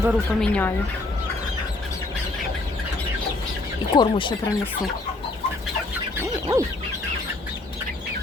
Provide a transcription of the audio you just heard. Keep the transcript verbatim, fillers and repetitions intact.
Беру, поміняю. І корму ще принесу. Ой, ой.